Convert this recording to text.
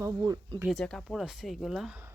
বাবুর ভেজা কাপড় আছে এগুলা।